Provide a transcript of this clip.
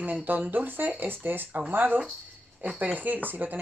Pimentón dulce, este es ahumado. El perejil, si lo tenéis.